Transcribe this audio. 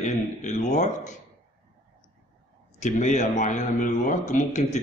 ان ال work، كمية معينة من ال work ممكن.